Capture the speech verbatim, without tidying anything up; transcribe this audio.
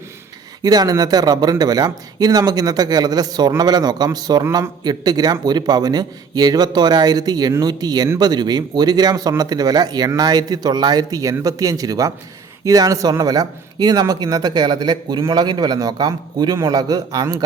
ഇതാണ് ഇന്നത്തെ റബ്ബറിന്റെ വില. ഇനി നമുക്ക് ഇന്നത്തെ കേരളത്തിലെ സ്വർണ്ണവില നോക്കാം. സ്വർണം എട്ട് ഗ്രാം ഒരു പവന് എഴുപത്തോരായിരത്തി എണ്ണൂറ്റി എൺപത് രൂപയും ഒരു ഗ്രാം സ്വർണത്തിന്റെ വില എണ്ണായിരത്തി തൊള്ളായിരത്തി എൺപത്തിയഞ്ച് രൂപ. ഇതാണ് സ്വർണ്ണവില. ഇനി നമുക്ക് ഇന്നത്തെ കേരളത്തിലെ കുരുമുളകിന്റെ വില നോക്കാം. കുരുമുളക് അൺ.